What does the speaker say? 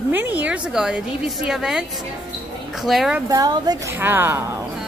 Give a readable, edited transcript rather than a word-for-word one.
Many years ago at a DVC event, Clarabelle the cow.